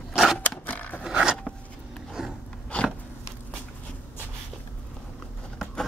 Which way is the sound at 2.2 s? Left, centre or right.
Centre.